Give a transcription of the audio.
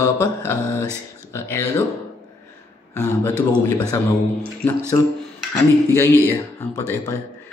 Apa L tu. Ha, lepas tu baru boleh pasang baru. Nah, so ha, ni RM3 je. Hampa tak payah.